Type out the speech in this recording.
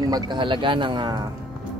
Magkahalaga ng